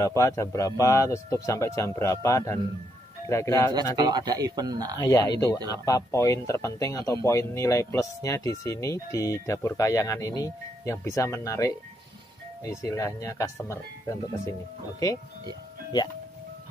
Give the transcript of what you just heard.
Berapa, jam berapa, terus tutup sampai jam berapa, dan kira-kira nanti kalau ada event, ya itu apa poin terpenting atau poin nilai plusnya di sini di Dapur Kayangan ini yang bisa menarik istilahnya customer untuk ke sini. Oke? Ya. Ya.